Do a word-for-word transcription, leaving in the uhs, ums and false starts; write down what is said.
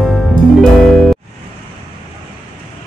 (no speech)